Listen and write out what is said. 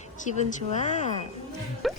기분 좋아?